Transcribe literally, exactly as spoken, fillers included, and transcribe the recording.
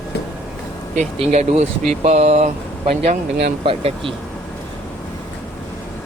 Okey, tinggal dua selipar panjang dengan empat kaki.